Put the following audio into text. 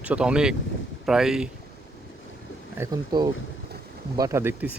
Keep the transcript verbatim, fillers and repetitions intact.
উচ্চতা অনেক, প্রায় এখন তো বাটা দেখতেছি।